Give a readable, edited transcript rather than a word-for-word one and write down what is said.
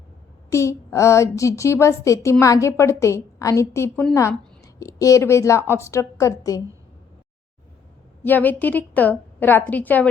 ती जी जीभ असते ती मागे पडते आणि ती पुन्हा एअरवेला ऑब्स्ट्रक्ट करते. या व्यतिरिक्त रात्रीच्या वेळेस.